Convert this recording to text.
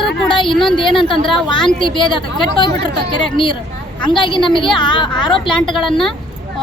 ಕೂಡ ಇನ್ನೊಂದು ಏನಂತಂದ್ರೆ ವಾಂತಿ ಭೇದ ಕೆಟ್ಟೋಗ್ಬಿಟ್ಟಿರ್ತಾವೆ ಕೆರೆಯಾಗ ನೀರು. ಹಂಗಾಗಿ ನಮಗೆ ಆ RO ಪ್ಲ್ಯಾಂಟ್ಗಳನ್ನು.